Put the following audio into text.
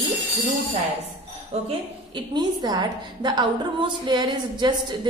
Root hairs. Okay, it means that the outermost layer is just